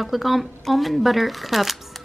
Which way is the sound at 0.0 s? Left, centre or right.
Centre.